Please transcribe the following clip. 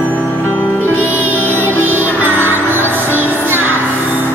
Bílý vánoční čas.